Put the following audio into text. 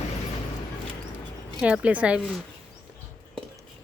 हे आपले साहेब.